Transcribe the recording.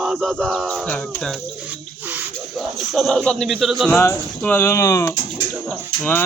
চাচা। থাক থাক। চাচা, আপনি ভিতরে চলেন। তোমার জন্য তোমার।